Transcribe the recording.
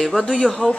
What do you hope?